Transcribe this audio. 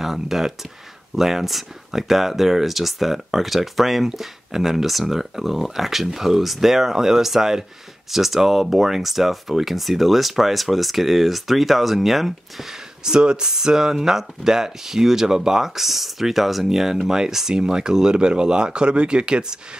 And that lance like that. There is just that architect frame, and then just another little action pose there. On the other side, it's just all boring stuff, but we can see the list price for this kit is 3,000 yen. So it's not that huge of a box. 3,000 yen might seem like a little bit of a lot. Kotobukiya kits